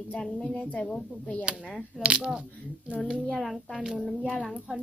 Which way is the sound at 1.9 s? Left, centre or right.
Centre.